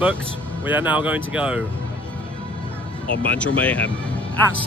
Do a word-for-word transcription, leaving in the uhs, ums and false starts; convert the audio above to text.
Booked. We are now going to go on Mandrill Mayhem. At